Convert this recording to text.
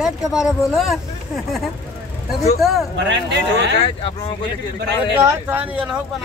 के बारे में बोलो तभी तो ब्रांडेड है। आप लोगों को देखिए।